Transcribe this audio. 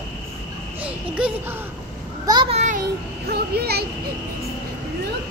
Good. Bye bye. Hope you like this. Look.